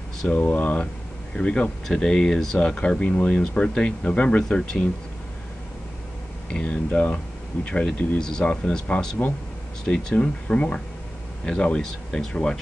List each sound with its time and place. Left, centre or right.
0.3 s speech: left
6.5 s speech: centre
8.2 s speech: centre